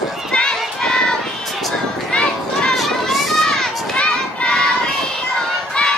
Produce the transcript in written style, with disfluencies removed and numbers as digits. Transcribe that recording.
Let's go Eagles!